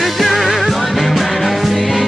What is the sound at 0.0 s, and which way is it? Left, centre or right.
Music, centre.